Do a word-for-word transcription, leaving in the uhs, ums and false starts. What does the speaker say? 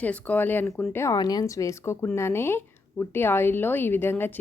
చేసుకోవాలి అనుకుంటే ఆనియన్స్ వేసుకోకుండానే ఉట్టి ఆయిల్లో ఈ విధంగా.